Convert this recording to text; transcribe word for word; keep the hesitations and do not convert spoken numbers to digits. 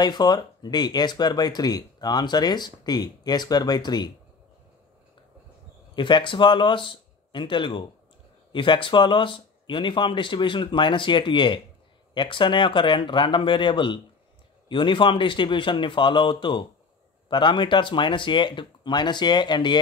By four, D, a square by three. The answer is D, a square by three. If x follows, in Telugu, if x follows uniform distribution with minus a to a, x అనే ఒక random variable uniform డిస్ట్రిబ్యూషన్ని follow అవుతూ parameters minus a minus a and a.